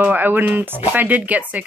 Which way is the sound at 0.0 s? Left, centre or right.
Centre.